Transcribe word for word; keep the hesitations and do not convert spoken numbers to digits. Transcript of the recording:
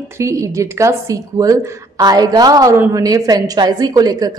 Three idiot का sequel आएगा और उन्होंने फ्रेंचाइजी को लेकर।